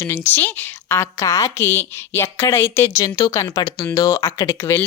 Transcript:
నుంచి ఆ కాకి ఎక్కడైతే జంతువు కనపడుతుందో అక్కడికి వెళ్ళి.